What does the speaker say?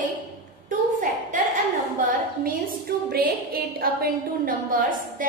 To factor a number means to break it up into numbers.